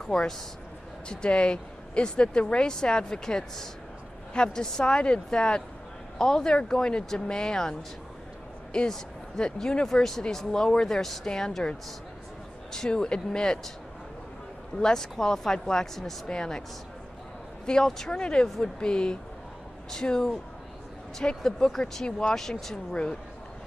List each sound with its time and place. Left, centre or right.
0.0 s speech: centre
8.7 s speech: centre
12.7 s speech: centre
14.8 s speech: centre
17.6 s speech: centre
18.1 s speech: centre
21.4 s speech: centre